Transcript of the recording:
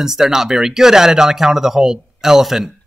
Since they're not very good at it on account of the whole elephant.